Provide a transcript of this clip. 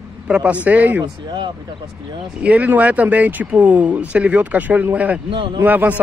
Para passeio? Brincar, passear, brincar com as crianças. E ele não é também, tipo, se ele vê outro cachorro, ele não é, não é avançado.